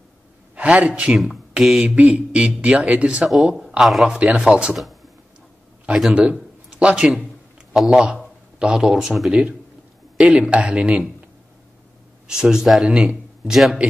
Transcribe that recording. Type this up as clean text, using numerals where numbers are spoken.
Hər kim qeybi iddia edirsə, o arrafdır, yəni falçıdır. Aydındır? Lakin Allah daha doğrusunu bilir. Elm əhlinin sözlərini cəm.